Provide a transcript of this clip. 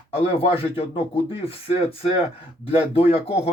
Але важить одно, куди все це, до якого.